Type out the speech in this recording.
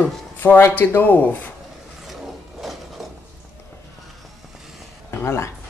Forte do ovo. Vamos lá.